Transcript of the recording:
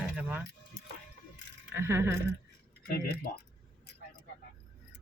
ได้แล้วมั้ง ใส่เบ็ดบ่